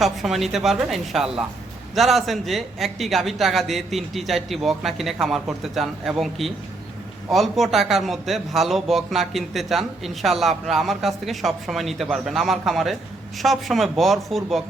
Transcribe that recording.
সবসময় নিতে পারবেন ইনশাআল্লাহ। যারা আছেন যে একটি গাভীর টাকা দিয়ে তিনটি চারটি বকনা কিনে খামার করতে চান এবং কি অল্প টাকার মধ্যে ভালো বকনা কিনতে চান, ইনশাআল্লাহ আপনারা আমার কাছ থেকে সব সময় নিতে পারবেন। আমার খামারে সব সময় ভরপুর বকনা।